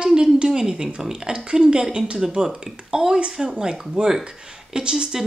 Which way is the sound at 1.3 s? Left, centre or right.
Right.